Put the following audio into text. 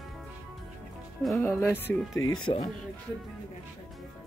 Let's see what these are.